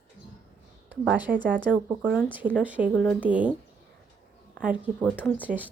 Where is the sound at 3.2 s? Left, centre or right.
Centre.